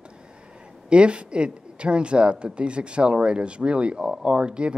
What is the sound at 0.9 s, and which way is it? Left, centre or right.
Speech, right.